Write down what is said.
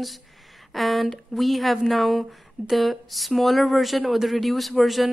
And we have now the smaller version or the reduced version.